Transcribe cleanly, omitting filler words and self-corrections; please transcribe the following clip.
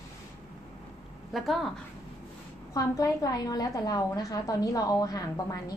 แล้วก็ ความใกล้ไกลเนาะแล้วแต่เรานะคะ ตอนนี้เราเอาห่างประมาณนี้